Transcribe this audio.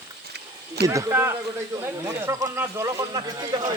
কি মৎস্যকন্যা, জলকন্যা কিছু দেখা।